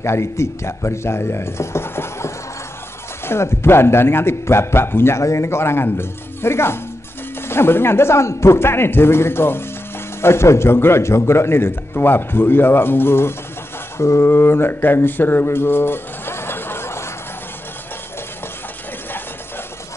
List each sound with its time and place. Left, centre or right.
0.0 s a man's voice: left